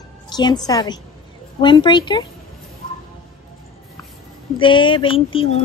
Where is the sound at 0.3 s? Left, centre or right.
Centre.